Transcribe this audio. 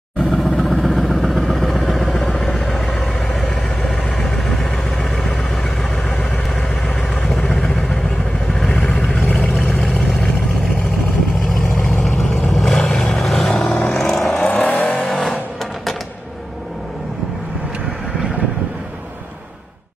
(no speech)